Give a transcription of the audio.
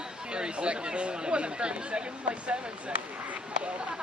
30 seconds. It wasn't 30 seconds, it was like 7 seconds.